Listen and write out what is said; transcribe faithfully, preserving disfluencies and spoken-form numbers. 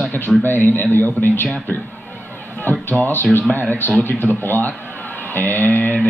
Seconds remaining in the opening chapter. Quick toss. Here's Maddox looking for the block. And